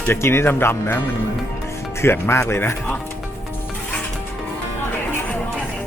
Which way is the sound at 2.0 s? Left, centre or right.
Left.